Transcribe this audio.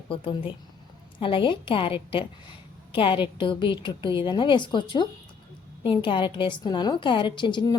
అయిపోతుంది. అలాగే carrot, beetroot ఏదైనా వేసుకోవచ్చు. నేను క్యారెట్ వేస్తున్నాను. క్యారెట్ చిన్న చిన్న